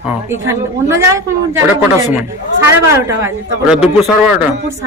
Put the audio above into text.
এখানে অন্য জায়গায় কোনো জায়গায় কটার সময়? 12:30 বাজে তখন। ওটা দুপুর 12:30? দুপুর।